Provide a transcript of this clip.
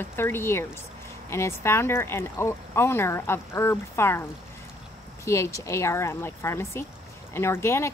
30 years and is founder and owner of Herb Pharm, Pharm, like pharmacy, an organic